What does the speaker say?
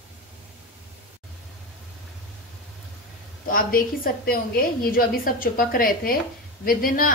तो आप देख ही सकते होंगे ये जो अभी सब चिपक रहे थे, विद इन